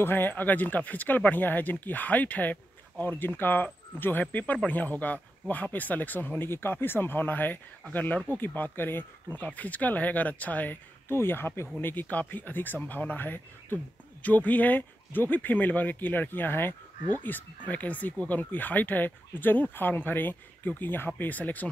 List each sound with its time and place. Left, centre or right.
0.0 s speech: left